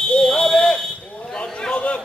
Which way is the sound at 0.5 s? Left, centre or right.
Centre.